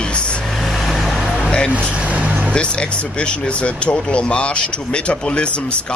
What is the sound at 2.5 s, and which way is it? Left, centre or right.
Speech, left.